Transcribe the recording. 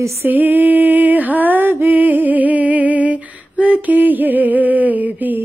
से हबीब की ये भी।